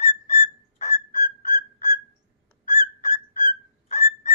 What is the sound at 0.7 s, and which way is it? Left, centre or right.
Whistle, left.